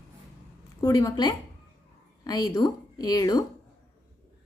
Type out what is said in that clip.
ಕೂಡಿ ಮಕ್ಕಳೇ, 5, 7.